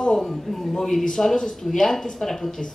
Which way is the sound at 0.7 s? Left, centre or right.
Centre.